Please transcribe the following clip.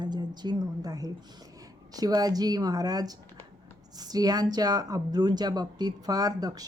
महाराजांची नोंद आहे. शिवाजी महाराज स्त्रियांच्या अब्रूंच्या बाबतीत फार दक्ष.